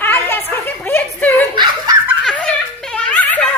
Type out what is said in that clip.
Ej, jeg skal ikke have Brians type.